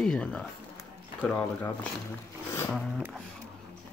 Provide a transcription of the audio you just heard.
Enough. Put all the garbage in here. Alright.